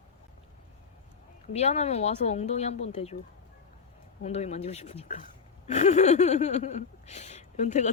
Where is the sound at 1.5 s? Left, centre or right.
Centre.